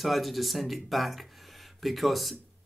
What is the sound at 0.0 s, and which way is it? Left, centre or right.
Speech, centre.